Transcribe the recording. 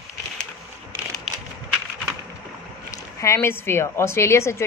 Hemisphere. Australia situated.